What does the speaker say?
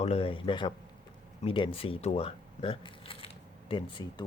เลยนะครับ มีเด่น 4 ตัวนะ เด่น 4 ตัว